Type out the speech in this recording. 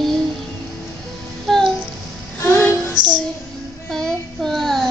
I will sing.